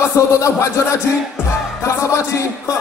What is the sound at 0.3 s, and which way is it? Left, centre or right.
Music, left.